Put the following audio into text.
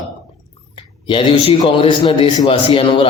या दिवशी काँग्रेसनं देशवासियांवर.